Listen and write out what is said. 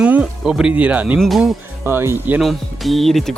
ನೀವು ಒಬ್ಬರಿದ್ದೀರಾ, ನಿಮಗೂ ಏನು ಈ ರೀತಿ.